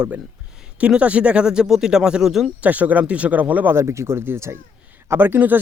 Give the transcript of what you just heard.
করবেন। কিনু চাষি দেখা যাচ্ছে প্রতিটা মাছের ওজন 400 গ্রাম 300 গ্রাম হলে বাজার বিক্রি করে দিতে চাই। আবার কিনু চাষি।